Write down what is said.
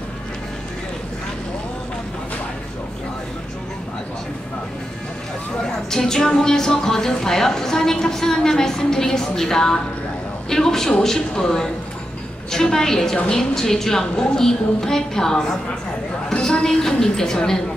제주항공에서 거듭하여 부산행 탑승 안내 말씀드리겠습니다. 7시 50분 출발 예정인 제주항공 208편 부산행 손님께서는.